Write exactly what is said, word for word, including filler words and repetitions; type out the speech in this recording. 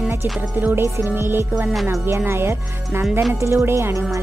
എന്ന ചിത്രത്തിലൂടെ സിനിമയിലേക്ക് വന്ന നവ്യ നായർ നന്ദനത്തിലൂടെയാണ്.